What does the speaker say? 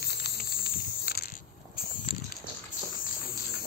(no speech)